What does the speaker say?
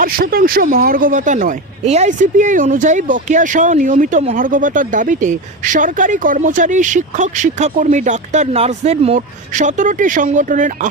4% মহার্ঘ ভাতা নয়। এআইসিপিআই অনুযায়ী বকেয়া সহ নিয়মিত মহার্ঘ ভাতার দাবিতে সরকারি কর্মচারী, শিক্ষক, শিক্ষাকর্মী, ডাক্তার, নার্সদের মোট 17টি সংগঠনের।